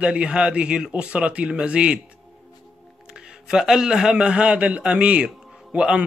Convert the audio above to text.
لهذه الأسرة المزيد. فألهم هذا الأمير وأن.